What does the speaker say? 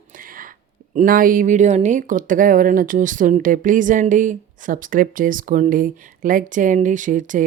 నా ఈ వీడియోని కొత్తగా ఎవరైనా చూస్తుంటే ప్లీజ్ అండి, సబ్స్క్రైబ్ చేసుకోండి, లైక్ చేయండి, షేర్ చేయండి.